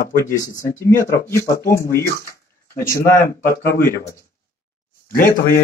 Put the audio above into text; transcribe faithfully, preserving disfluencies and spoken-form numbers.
По десять сантиметров, и потом мы их начинаем подковыривать. Для этого я